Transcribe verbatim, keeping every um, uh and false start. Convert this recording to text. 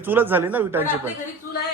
चूलच झाली ना विटांची पण. आपल्या घरी चूल आहे.